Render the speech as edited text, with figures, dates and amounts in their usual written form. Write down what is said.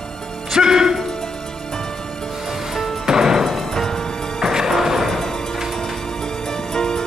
Çık!